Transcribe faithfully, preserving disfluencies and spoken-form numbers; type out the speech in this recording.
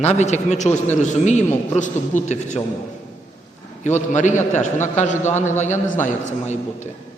Навіть як ми чогось не розуміємо, просто бути в цьому. І от Марія теж, вона каже до ангела: "Я не знаю, як це має бути".